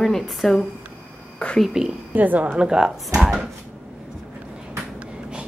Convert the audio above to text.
And it's so creepy. He doesn't want to go outside.